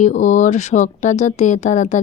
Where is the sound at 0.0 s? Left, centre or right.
Left.